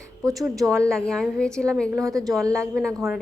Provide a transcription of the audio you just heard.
প্রচুর জল লাগে। আমি ভেবেছিলাম এগুলো হয়তো জল লাগবে না, ঘরের।